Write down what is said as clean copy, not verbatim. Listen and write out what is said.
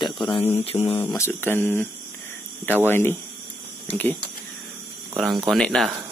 Korang cuma masukkan dawai ni. Okey. Korang connect lah.